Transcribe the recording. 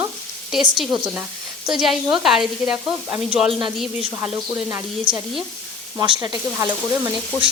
Tasty হতো না। তো যাই হোক, আর এদিকে দেখো আমি জল না দিয়ে বেশ ভালো করে নাড়িয়ে চাড়িয়ে মশলাটাকে ভালো করে মানে কষিয়ে।